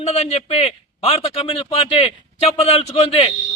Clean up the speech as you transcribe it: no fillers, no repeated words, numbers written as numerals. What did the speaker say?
ఉండదని చెప్పి భారత కమ్యూనిస్ట్ పార్టీ చెప్పదలుచుకుంది.